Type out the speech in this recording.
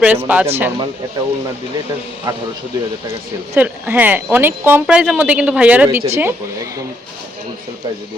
Dress পাচ্ছেন। Normal একটা ওড়না দিলে এটা 1800-2000 টাকা সেল। হ্যাঁ, অনেক কম প্রাইসের মধ্যে কিন্তু ভাইয়ারা দিচ্ছে। একদম হোলসেল প্রাইসে।